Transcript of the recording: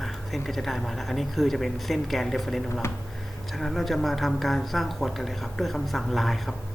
เส้นก็จะได้มาแล้ว อันนี้คือจะเป็นเส้นแกน reference ของเรา จากนั้นเราจะมาทำการสร้างขวดกันเลยครับ ด้วยคำสั่ง line ครับ